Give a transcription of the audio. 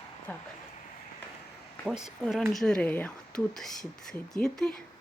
Так, ось оранжерея. Тут всі сидіти.